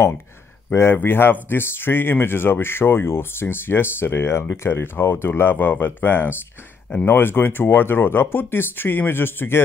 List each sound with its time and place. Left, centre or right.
0.7 s speech: left